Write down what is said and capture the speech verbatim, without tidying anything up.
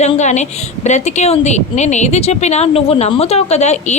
నిజంగానే బ్రతికే ఉంది. నేను ఏది చెప్పినా నువ్వు నమ్ముతావు కదా. ఈ.